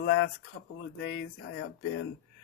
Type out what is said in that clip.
Last couple of days I have been